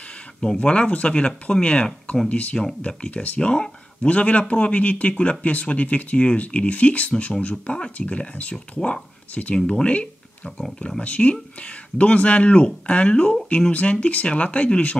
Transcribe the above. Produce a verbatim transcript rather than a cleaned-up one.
Donc voilà, vous avez la première condition d'application. Vous avez la probabilité que la pièce soit défectueuse, elle est fixe, ne change pas, est égale à un sur trois. C'est une donnée, donc, de la machine. Dans un lot, un lot, il nous indique sur la taille de l'échantillon.